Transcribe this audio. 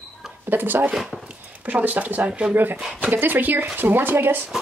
Put that to the side. Yeah. Push all this stuff to the side. There we go. Okay. So we got this right here, some warranty, I guess.